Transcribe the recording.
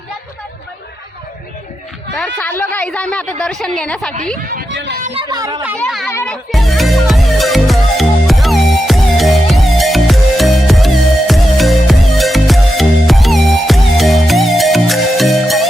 तर चाललो गाईज आम्ही आता दर्शन घेण्यासाठी.